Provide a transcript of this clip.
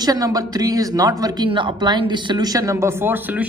Solution number 3 is not working. Now applying the solution number 4. Solution